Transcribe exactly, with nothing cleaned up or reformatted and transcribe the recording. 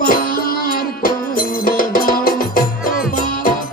পার করে দাও।